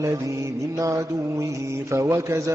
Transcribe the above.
الذي من عدوه فوكزه.